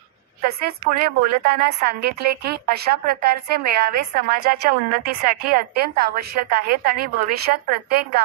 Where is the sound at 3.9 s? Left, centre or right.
Right.